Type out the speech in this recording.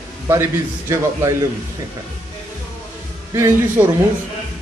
Bari biz cevaplayalım. Birinci sorumuz.